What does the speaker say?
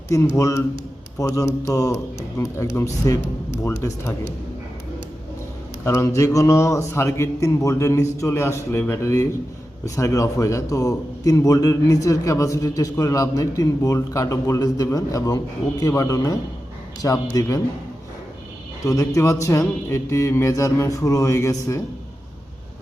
3 volt পর্যন্ত একদম একদম সেফ ভোল্টেজ থাকে, কারণ যে কোনো সার্কিট 3 ভোল্টের নিচে চলে আসলে ব্যাটারির সার্কিট অফ হয়ে যায়। তো 3 ভোল্টের নিচের ক্যাপাসিটি টেস্ট করে লাভ নেই, 3 volt cut off voltage দেবেন এবং ওকে বাটনে চাপ দিবেন। তো দেখতে পাচ্ছেন, এটি মেজারমেন্ট শুরু হয়ে গেছে।